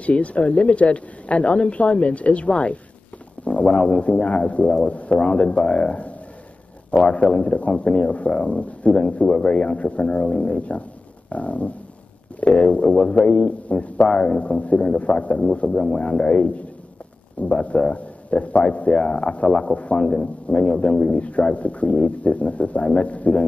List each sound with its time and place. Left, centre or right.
0.0 s a woman's voice: left
3.6 s a man's voice: centre
4.0 s a woman's voice: left
7.2 s a man's voice: centre
7.5 s a woman's voice: left
9.2 s a woman's voice: left
12.4 s a man's voice: left
14.4 s a woman's voice: left
15.7 s a man's voice: centre; by 23.4 s left